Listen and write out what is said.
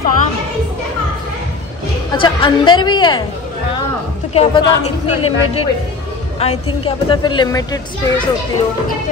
अच्छा अंदर भी है। हाँ। तो क्या पता इतनी limited, I think क्या पता फिर लिमिटेड स्पेस होती हो।